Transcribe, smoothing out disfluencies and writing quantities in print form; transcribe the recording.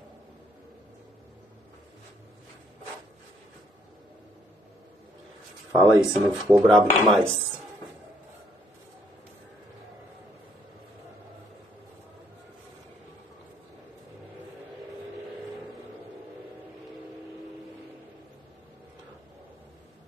Fala aí se não ficou brabo demais.